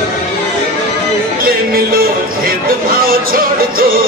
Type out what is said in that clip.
ले मिलो, भेदभाव छोड़ दो।